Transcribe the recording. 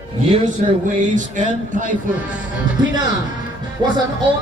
Use her waves and typhoons. Pinang was an